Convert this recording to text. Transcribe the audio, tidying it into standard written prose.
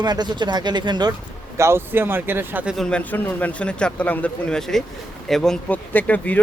Address হচ্ছে Dhaka elephant road, Gausia মার্কেটের সাথে নূর ম্যানশন, নূর ম্যানশনের চারতলা আমাদের পূর্ণিমা শাড়ি। এবং প্রত্যেকটা ভিডিও।